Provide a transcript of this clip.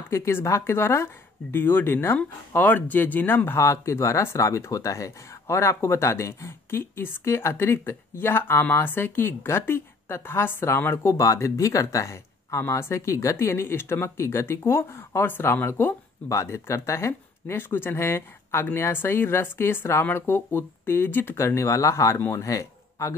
के किस भाग के द्वारा? डिओडिनम और जेजिनम भाग के द्वारा स्रावित होता है। और आपको बता दें कि इसके अतिरिक्त यह आमाशय की गति तथा स्रावण को बाधित भी करता है। आमाशय की गति यानी स्टमक की गति को और स्रावण को बाधित करता है। नेक्स्ट क्वेश्चन है, अग्न्याशयी रस के स्रावण को उत्तेजित करने वाला हार्मोन है।